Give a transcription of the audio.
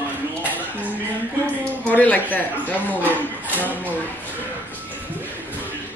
Hold it like that. Don't move it. Don't move it.